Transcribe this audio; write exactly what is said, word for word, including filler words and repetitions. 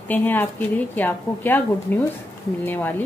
देखते हैं आपके लिए कि आपको क्या गुड न्यूज़ मिलने वाली।